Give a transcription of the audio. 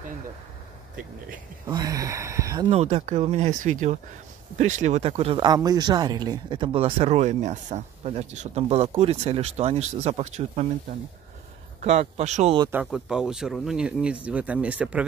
Ну, так у меня есть видео. Пришли вот так вот, а мы жарили. Это было сырое мясо. Подожди, что там было, курица или что? Они же запах чуют моментально. Как пошел вот так вот по озеру. Ну, не в этом месте.